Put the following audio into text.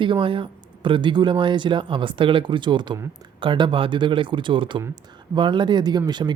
പ്രതികൂലമായ ചില അവസ്ഥകളെക്കുറിച്ചോർത്തും കടബാധ്യതകളെക്കുറിച്ചോർത്തും വളരെയധികം.